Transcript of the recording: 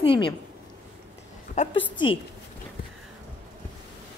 Снимем. Отпусти.